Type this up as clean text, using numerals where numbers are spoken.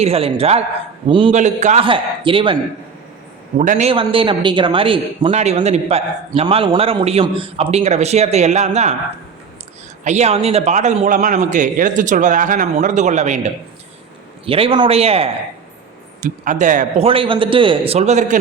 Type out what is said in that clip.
என்றால் உங்களுக்காக இறைவன் உடனே வந்தேன் அப்படிங்கிற மாதிரி முன்னாடி வந்து நிற்பார். நம்மால் உணர முடியும் அப்படிங்கிற விஷயத்தை எல்லாம் தான் ஐயா வந்து இந்த பாடல் மூலமாக நமக்கு எடுத்துச் சொல்வதாக நாம் உணர்ந்து கொள்ள வேண்டும். இறைவனுடைய அந்த புகழை வந்துட்டு சொல்வதற்கு.